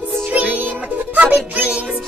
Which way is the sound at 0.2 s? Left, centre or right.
Right.